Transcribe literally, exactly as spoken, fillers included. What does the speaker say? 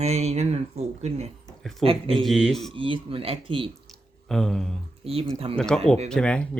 ให้นั่นมันฟูขึ้นไง ฟูมียีสต์ ยีสต์มัน active เออ ยีสต์มันทำงาน แล้วก็อบใช่ไหม